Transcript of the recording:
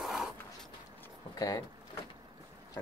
Okay.